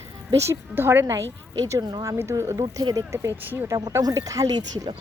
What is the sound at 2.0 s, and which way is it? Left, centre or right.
Speech, right.